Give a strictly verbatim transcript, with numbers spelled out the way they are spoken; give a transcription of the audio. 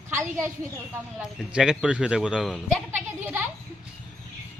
খালি গায়ে শুয়ে থাকো কেমন লাগে? জ্যাকেট পরে শুয়ে থাকবো তাও ভালো। জ্যাকেটটাকে ধুয়ে দেয়।